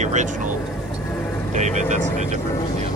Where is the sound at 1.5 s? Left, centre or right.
Centre.